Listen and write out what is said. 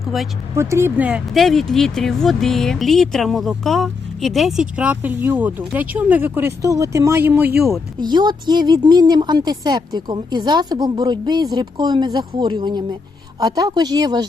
Потрібне 9 літрів води, літра молока і 10 крапель йоду. Для чого ми використовувати маємо йод? Йод є відмінним антисептиком і засобом боротьби з грибковими захворюваннями, а також є важливим.